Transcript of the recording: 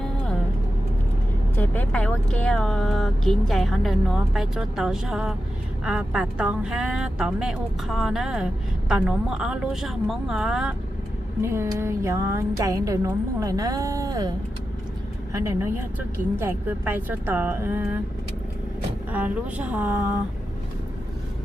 Ces peb pais ua ke os, kev ncaim hov ntawm nuav pais rua tom zog Pam Toos hab tom Mej U Qho na. Tom nuav muaj ob lub zog Moob os. Nwg yuav ncaim ntawm nuav moog lawm na. Hov ntawm nuav yog txuj kev ncaim kws pais rua tom lub zog.